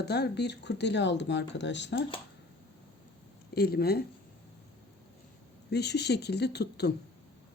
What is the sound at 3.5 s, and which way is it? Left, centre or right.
Speech, left.